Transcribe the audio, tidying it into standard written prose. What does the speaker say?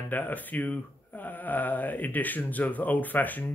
a few editions of old-fashioned